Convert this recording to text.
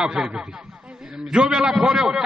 फेरेपछि। जो बेला फोर्यो।